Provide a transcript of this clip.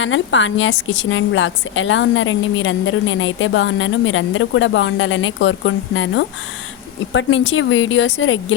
Channel Panya's kitchen and blogs. ఎలా ఉన్నారండి మీరందరూ? నేనైతే బాగున్నాను, మీరందరూ కూడా బాగుండాలనే కోరుకుంటున్నాను. ఇప్పటి నుంచి వీడియోస్ రెగ్యులర్.